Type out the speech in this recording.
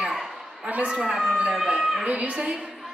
I missed what happened over there, but what are you saying?